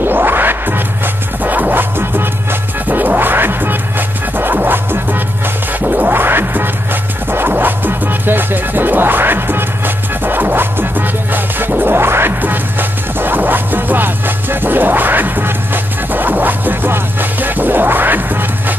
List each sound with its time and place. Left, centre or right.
0.0 s music: right